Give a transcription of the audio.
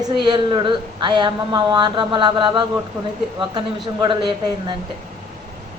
ఎల్లుడు ఆ అమ్మ మా ఓనరమ్మ లబలబా కొట్టుకునేది, ఒక్క నిమిషం కూడా లేట్ అయిందంటే.